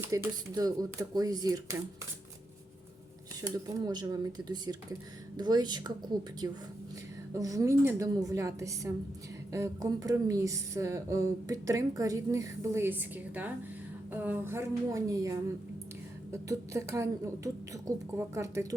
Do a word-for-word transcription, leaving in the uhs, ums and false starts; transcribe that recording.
Йти до, до от такої зірки. Що допоможе вам йти до зірки? Двоєчка кубків. Вміння домовлятися, е, компроміс, е, підтримка рідних, близьких, да? Е, гармонія. Тут така, ну, тут кубкова карта, і тут.